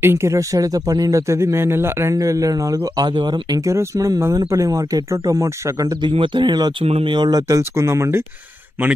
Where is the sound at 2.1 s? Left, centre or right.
Right.